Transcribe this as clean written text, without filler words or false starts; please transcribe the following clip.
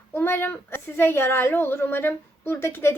Umarım size yararlı olur. Umarım buradaki